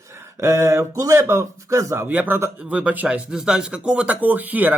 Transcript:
Кулеба вказав, я, правда, вибачаюсь, не знаю, з какого такого хера.